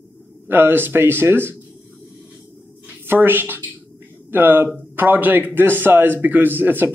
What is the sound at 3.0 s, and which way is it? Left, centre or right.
A man's voice, right.